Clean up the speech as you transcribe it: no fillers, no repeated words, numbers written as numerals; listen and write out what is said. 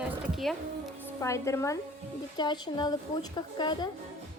Ось такі Спайдермен дитячі на липучках кеди.